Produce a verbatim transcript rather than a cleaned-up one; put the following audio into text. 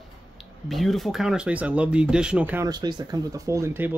Beautiful counter space. I love the additional counter space that comes with the folding table.